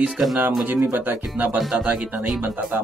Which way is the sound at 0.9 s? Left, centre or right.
Right.